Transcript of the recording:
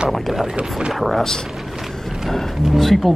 I want to get out of here before I get harassed. These people.